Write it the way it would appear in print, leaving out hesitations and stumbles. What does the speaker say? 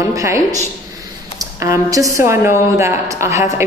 Page, just so I know that I have